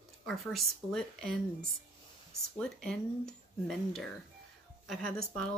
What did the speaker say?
Our first split ends. Split end mender. I've had this bottle.